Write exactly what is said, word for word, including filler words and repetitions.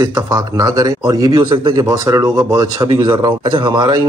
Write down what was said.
इत्तफाक ना करें और ये भी हो सकता है कि बहुत सारे लोगों का बहुत अच्छा भी गुजर रहा हो। अच्छा, हमारा।